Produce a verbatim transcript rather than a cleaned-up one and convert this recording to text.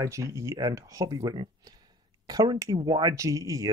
Y G E and Hobbywing. Currently Y G E.